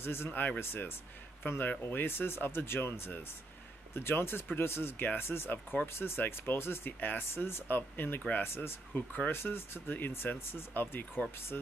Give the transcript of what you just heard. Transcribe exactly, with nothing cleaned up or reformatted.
And irises from the oasis of the Joneses. The Joneses produces gases of corpses that exposes the asses of in the grasses, who curses to the incenses of the corpses.